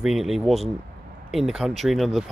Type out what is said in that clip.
Conveniently wasn't in the country, none of the